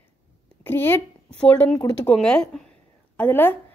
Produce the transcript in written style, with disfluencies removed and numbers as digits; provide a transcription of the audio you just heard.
Create ஃபோல்டர்னு கொடுத்துக்கோங்க. அதில்.